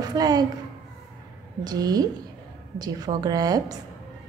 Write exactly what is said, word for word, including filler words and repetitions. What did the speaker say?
Flag. G, G for grapes.